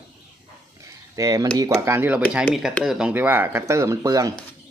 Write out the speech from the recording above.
แต่มันดีกว่าการที่เราไปใช้มีดคัตเตอร์ตรงที่ว่าคัตเตอร์มันเปลือง